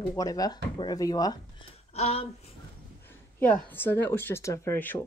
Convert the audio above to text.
Whatever, wherever you are. Yeah, so that was just a very short